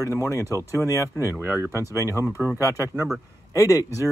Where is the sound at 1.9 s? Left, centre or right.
Left.